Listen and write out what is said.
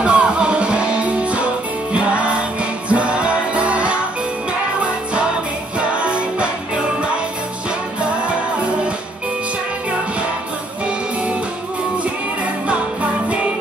เป็นทุกอย่างให้เธอแล้วแม้ว่าเธอไม่เคยเป็นอะไรกับฉันเลย ฉันก็แค่คนหนึ่ง ที่ได้ต้องการให้